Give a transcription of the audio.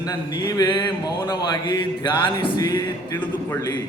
ನೀವೇ ಮೌನವಾಗಿ ಧ್ಯಾನಿಸಿ ತಿಳಿದುಕೊಳ್ಳಿ.